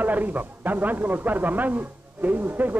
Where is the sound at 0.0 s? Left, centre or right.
Right.